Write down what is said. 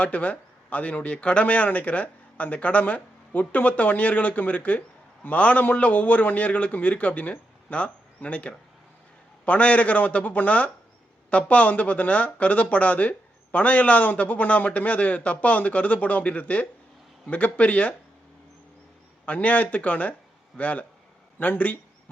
காட்டுவேன். அது என்னுடைய கடமையாக நினைக்கிறேன். அந்த கடமை ஒட்டுமொத்த வன்னியர்களுக்கும் இருக்குது, மானமுள்ள ஒவ்வொரு வன்னியர்களுக்கும் இருக்குது அப்படின்னு நான் நினைக்கிறேன். பணம் இருக்கிறவன் தப்பு பண்ணால் தப்பாக வந்து பார்த்தீங்கன்னா கருதப்படாது. பணம் இல்லாதவன் தப்பு பண்ணால் மட்டுமே அது தப்பாக வந்து கருதப்படும் அப்படின்றது மிகப்பெரிய அநியாயத்துக்கான வேலை. நன்றி.